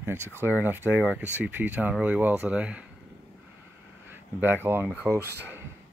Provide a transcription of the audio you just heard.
And it's a clear enough day where I could see Ptown really well today. And back along the coast.